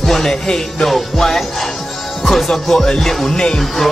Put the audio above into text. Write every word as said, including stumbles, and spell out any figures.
Wanna hate though, why? Cause I got a little name, bro.